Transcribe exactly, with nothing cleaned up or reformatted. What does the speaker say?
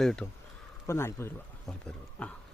കിട്ടും? ഇപ്പോൾ നാൽപ്പത് രൂപ. നാൽപ്പത് രൂപ. ആ.